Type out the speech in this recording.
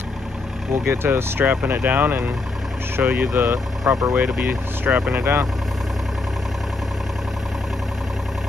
We'll get to strapping it down and show you the proper way to be strapping it down.